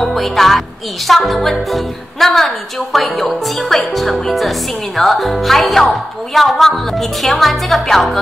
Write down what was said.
回答以上的问题，那么你就会有机会成为这幸运儿。还有，不要忘了，你填完这个表格。